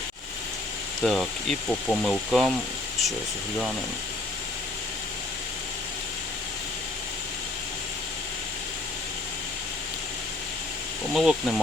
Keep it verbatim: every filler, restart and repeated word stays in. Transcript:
Так, і по помилкам, зараз глянемо. Помилок немає.